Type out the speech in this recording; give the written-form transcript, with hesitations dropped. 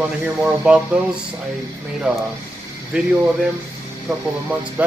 Want to hear more about those, I made a video of them a couple of months back.